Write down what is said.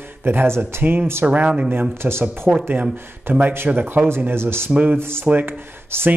that has a team surrounding them to support them to make sure the closing is a smooth, slick, seamless.